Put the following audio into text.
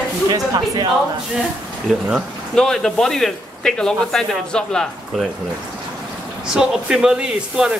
You just pass it out lah. Yeah, huh? No, the body will take a longer time to absorb lah. Correct. So optimally it's 200.